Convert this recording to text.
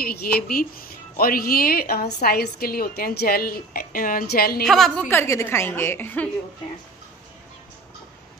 ये भी, और ये साइज के लिए होते हैं, जेल हम आपको करके दिखाएंगे। के लिए होते हैं।